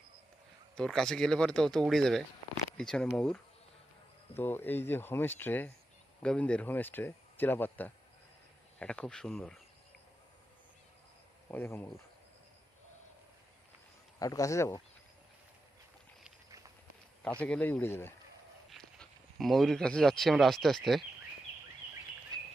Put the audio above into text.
তোর কাছে গেলে পরে তো ও তো উড়ে যাবে, পিছনে ময়ূর। তো এই যে হোমস্টে, গোবিন্দের হোমস্টে চিলাপাতা, এটা খুব সুন্দর। ওই দেখো ময়ূর। আর একটু কাছে যাবো, কাছে গেলেই উড়ে যাবে। ময়ূরের কাছে যাচ্ছি আমরা আস্তে আস্তে।